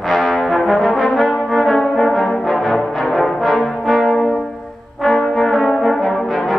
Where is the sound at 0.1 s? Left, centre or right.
Centre.